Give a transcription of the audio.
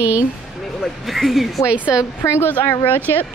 Like, please. Wait, so Pringles aren't real chips?